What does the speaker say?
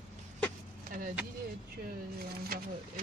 Elle a dit on va.